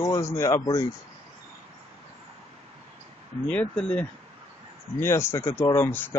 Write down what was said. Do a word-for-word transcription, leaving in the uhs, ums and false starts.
Грандиозный обрыв. Не это ли место, котором